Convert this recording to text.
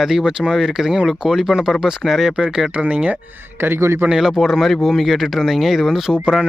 அதிகபட்சமாகவே இருக்குதுங்க. உங்களுக்கு கோழி பண்ணை பர்பஸ்க்கு நிறைய பேர் கேட்டிருந்தீங்க. கறிக்கோழி பண்ணையெல்லாம் போடுற மாதிரி பூமி கேட்டுட்டு இருந்தீங்க. இது வந்து சூப்பரான.